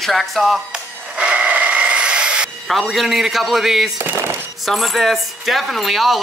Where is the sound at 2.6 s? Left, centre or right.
Centre.